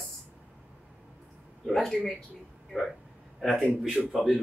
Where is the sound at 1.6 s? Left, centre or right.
Centre.